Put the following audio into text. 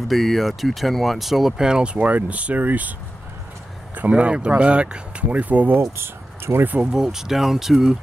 The two 10-watt solar panels wired in series, coming out the back, 24 volts, 24 volts down to